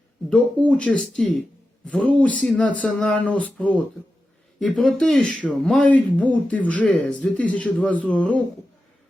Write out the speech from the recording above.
до участі в русі національного спротиву. І про те, що мають бути вже з 2022 року.